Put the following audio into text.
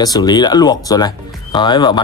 Xử lý đã luộc rồi này. Đấy, và bắn.